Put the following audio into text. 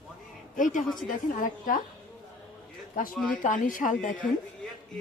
এইটা হচ্ছে দেখেন আরেকটা কাশ্মীরি কানি শাল দেখেন।